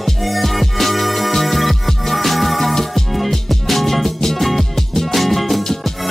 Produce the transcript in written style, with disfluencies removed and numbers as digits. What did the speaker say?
(no speech)